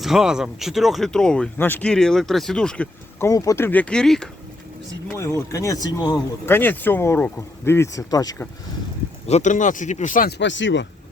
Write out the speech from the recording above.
З газом, 4-літровий, на шкірі, електросідушки. Кому потрібно, який рік? Седьмой год, конец седьмого года. Конець сьомого року. Дивіться, тачка. За 13,5. Сань, спасибо.